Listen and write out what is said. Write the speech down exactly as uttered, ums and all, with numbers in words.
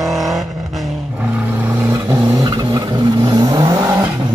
(no speech)